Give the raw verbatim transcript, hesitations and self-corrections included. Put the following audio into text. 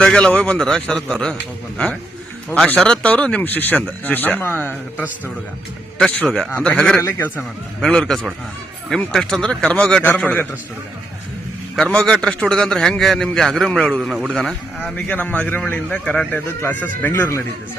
ಎಲ್ಲ ಹೋಗಿ ಬಂದ್ರ ಶರತ್ ಅವರು? ಆ? ಆ ಶರತ್ ಅವರು ನಿಮ್ ಶಿಷ್ಯಂದ ಶಿಷ್ಯ? ನಮ್ಮ ಟ್ರಸ್ಟ್ ಹುಡುಗ. ಟ್ರಸ್ಟ್ ಹುಡುಗ ಅಂದ್ರೆ ಹಗರಿ ಕೆಲಸ ಮಾಡ್ತಾನೆ. ಬೆಂಗಳೂರು ಕೆಲಸ ಮಾಡ್ತಾರೆ. ನಿಮ್ ಟ್ರಸ್ಟ್ ಅಂದ್ರೆ ಕರ್ಮಗ ಟ್ರಸ್ಟ್ ಹುಡುಗ. ಟ್ರಸ್ಟ್ ಹುಡುಗ. ಕರ್ಮಗ ಟ್ರಸ್ಟ್ ಹುಡುಗ ಅಂದ್ರೆ ಹೆಂಗೆ ನಿಮ್ಗೆ ಹಗರಿಮಳೆ ಹುಡುಗನ ಹುಡುಗನ? ಈಗ ನಮ್ಮ ಅಗ್ರಿಮಳಿಯಿಂದ ಕರಾಟೆದು ಕ್ಲಾಸಸ್ ಬೆಂಗಳೂರು ನಡೀತೆ ಸರ್.